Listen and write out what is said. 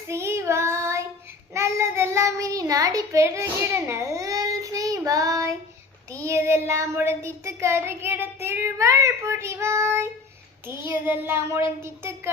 செய்வாய். நல்லதெல்லாம் இனி நாடி பெருகிட நல்லல் செய்வாய். தீயதெல்லாம் உடன் திட்டு கருகிட திருவள் புரிவாய். தீயதெல்லாம் உடன் திட்டு.